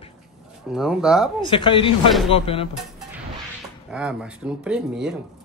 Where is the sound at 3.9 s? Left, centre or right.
Centre.